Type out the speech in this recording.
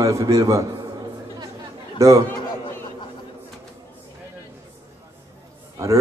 Fi build back. Though. And the